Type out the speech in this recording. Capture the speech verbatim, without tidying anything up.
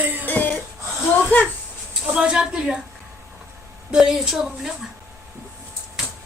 Ee, Doğukan. Ama acayip geliyor. Böyle geçiyorum biliyor musun?